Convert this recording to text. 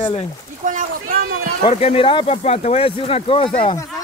Y con la GoPro. Porque mira, papá, te voy a decir una cosa.